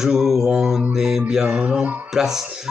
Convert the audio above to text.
Jour, on est bien en place.